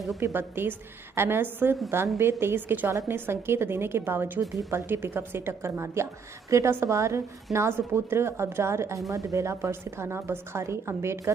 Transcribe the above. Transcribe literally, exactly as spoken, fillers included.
UP बत्तीस MS बानवे तेईस के चालक ने संकेत देने के बावजूद भी पलटी पिकअप से टक्कर मार दिया। क्रेटा सवार नाज पुत्र अबरार अहमद वेला परसी थाना बसखारी अम्बेडकर।